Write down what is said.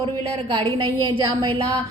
Wheeler गाडी नाही आहे, ज्या महिला.